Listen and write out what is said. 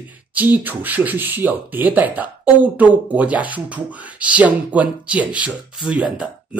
基础设施需要迭代的欧洲国家输出相关建设资源的。